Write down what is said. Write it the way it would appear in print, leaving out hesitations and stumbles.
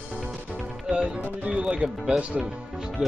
You want to do like a best of